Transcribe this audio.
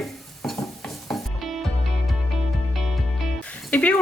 ഇപ്പോൾ ഈ